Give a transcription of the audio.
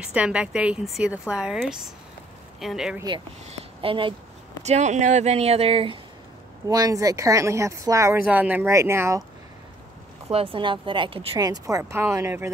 Stem back there, you can see the flowers, and over here. And I don't know of any other ones that currently have flowers on them right now close enough that I could transport pollen over.